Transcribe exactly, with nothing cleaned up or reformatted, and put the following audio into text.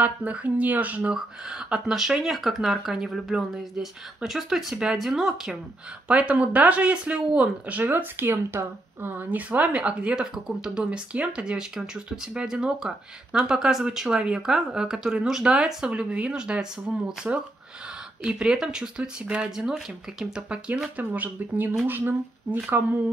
Нежных отношениях, как на аркане влюбленные здесь, но чувствует себя одиноким. Поэтому даже если он живет с кем-то, не с вами, а где-то в каком-то доме с кем-то, девочки, он чувствует себя одиноко. Нам показывают человека, который нуждается в любви, нуждается в эмоциях, и при этом чувствует себя одиноким, каким-то покинутым, может быть, ненужным никому.